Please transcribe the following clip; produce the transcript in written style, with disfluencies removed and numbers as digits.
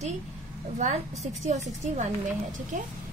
61, 60 और 61 में है, ठीक है।